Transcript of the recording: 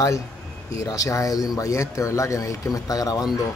Y gracias a Edwin Balleste, ¿verdad? Que es el que me está grabando.